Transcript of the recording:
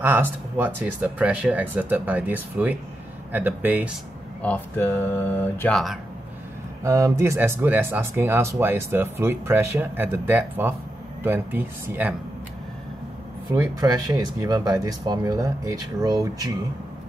Asked what is the pressure exerted by this fluid at the base of the jar. This is as good as asking us what is the fluid pressure at the depth of 20 cm. Fluid pressure is given by this formula, H rho G.